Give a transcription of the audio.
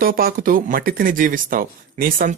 పాకుతూ మట్టి తిని జీవిస్తావు. నీ.